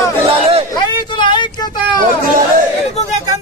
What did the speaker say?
రైతుల ఐక్యత.